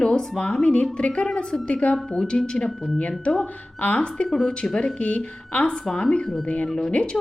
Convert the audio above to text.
స్వామిని త్రికరణ శుద్ధిగా పూజించిన పుణ్యంతో ఆస్తికుడు చివరికి ఆ స్వామి హృదయంలోనే.